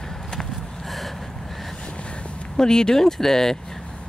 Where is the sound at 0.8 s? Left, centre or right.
Centre.